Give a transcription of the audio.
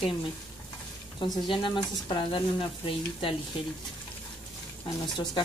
Queme. Entonces ya nada más es para darle una freidita ligerita a nuestros.